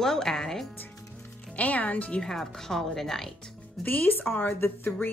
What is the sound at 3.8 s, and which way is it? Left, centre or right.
Speech, left.